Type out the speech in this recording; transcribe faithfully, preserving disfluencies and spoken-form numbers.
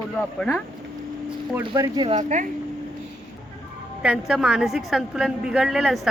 बोलू आपण. हा, पोटभर जेवा. काय त्यांचं मानसिक संतुलन बिघडलेलं असतं.